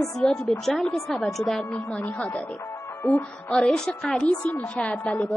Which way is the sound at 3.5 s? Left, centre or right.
Centre.